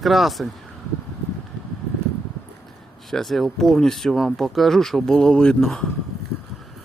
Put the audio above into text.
Красень. Зараз я його повністю вам покажу, щоб було видно.